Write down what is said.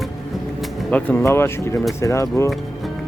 Bakın lavaş gibi mesela bu.